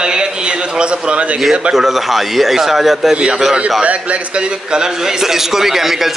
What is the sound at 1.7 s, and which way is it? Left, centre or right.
A man's voice, centre.